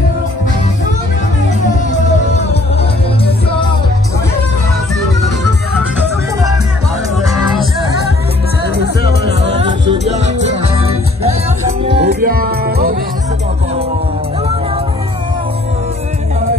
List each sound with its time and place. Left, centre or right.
9.8 s music: right
12.0 s music: right